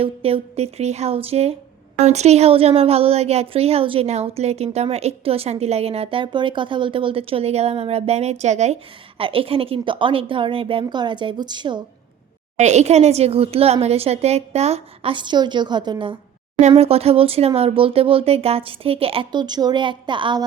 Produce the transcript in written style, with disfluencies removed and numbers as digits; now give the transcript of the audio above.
উঠতে উঠতে ট্রি হাউজে, কারণ ট্রি হাউজে আমার ভালো লাগে, আর ট্রি হাউজে না উঠলে কিন্তু আমার একটুও শান্তি লাগে না। তারপরে কথা বলতে বলতে চলে গেলাম আমরা ব্যায়ামের জায়গায়। আর এখানে কিন্তু অনেক ধরনের ব্যায়াম করা যায়, বুঝছো? আর এখানে যে ঘটলো আমাদের সাথে একটা আশ্চর্য ঘটনা। আমরা কথা বলছিলাম আর বলতে বলতে গাছ থেকে এত জোরে একটা আওয়াজ।